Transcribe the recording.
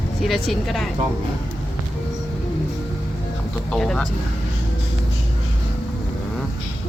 ทีละชิ้นก็ได้ ต้อง คำโตๆฮะ อืม